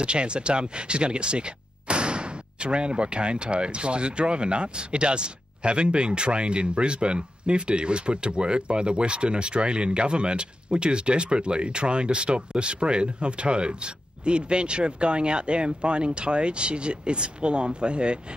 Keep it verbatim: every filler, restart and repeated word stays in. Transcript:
A chance that um, she's going to get sick. Surrounded by cane toads, Right. Does it drive her nuts? It does. Having been trained in Brisbane, Nifty was put to work by the Western Australian government, which is desperately trying to stop the spread of toads. The adventure of going out there and finding toads, she just, it's full on for her.